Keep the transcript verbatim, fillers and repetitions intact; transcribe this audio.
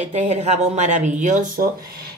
Este es el jabón maravilloso.